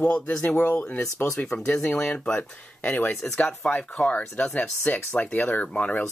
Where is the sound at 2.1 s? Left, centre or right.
Left.